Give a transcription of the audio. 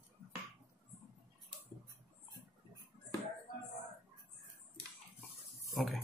Okay.